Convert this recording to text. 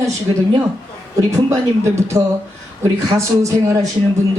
하시거든요. 우리 품바님들부터 우리 가수 생활하시는 분들.